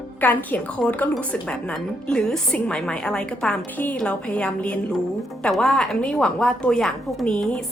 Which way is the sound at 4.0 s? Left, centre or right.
Left.